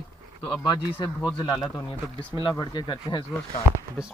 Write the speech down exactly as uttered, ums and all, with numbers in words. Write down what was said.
तो अब्बा जी से बहुत जलालत होनी है, तो बिस्मिल्लाह पढ़ के करते हैं इसको स्टार्ट।